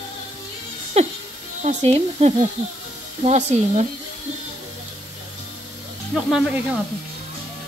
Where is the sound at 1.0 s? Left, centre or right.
Right.